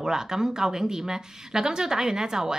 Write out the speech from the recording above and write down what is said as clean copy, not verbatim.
啦。咁究竟點咧？嗱，今朝打完咧就。